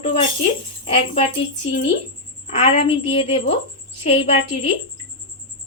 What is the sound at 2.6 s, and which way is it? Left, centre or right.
A woman's voice, centre.